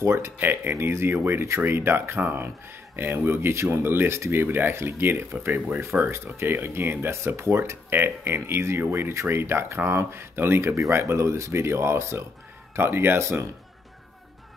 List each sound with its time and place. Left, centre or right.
0.0 s speech: right